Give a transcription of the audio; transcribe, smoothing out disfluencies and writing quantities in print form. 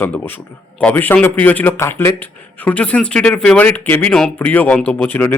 বসুর। কফির সঙ্গে প্রিয় ছিল কাটলেট। সূর্যসেন স্ট্রিটের ফেভারিট কেবিনও প্রিয় গন্তব্য ছিল।